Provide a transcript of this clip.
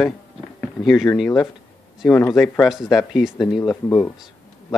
And here's your knee lift. See, when Jose presses that piece, the knee lift moves.